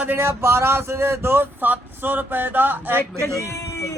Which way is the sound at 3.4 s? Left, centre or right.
Left.